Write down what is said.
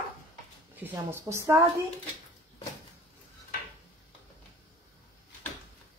Ci siamo spostati.